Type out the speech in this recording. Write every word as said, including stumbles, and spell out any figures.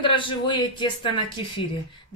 Дрожжевое тесто на кефире.